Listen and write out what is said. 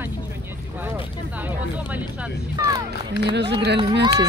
Они разыграли мяч и